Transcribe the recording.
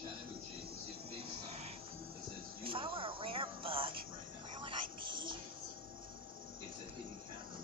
Chattahoochee, you see a big sign that says If I were a rare bug, where would I be? It's a hidden camera.